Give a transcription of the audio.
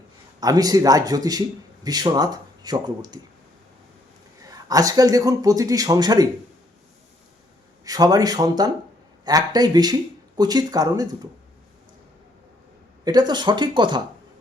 আমি শ্রী রাজ জ্যোতিষী বিশ্বনাথ চক্রবর্তী। আজকাল দেখুন প্রতিটি সংসারেই সবারই সন্তান একটাই বেশি, কচিত কারণে দুটো। এটা তো সঠিক কথা।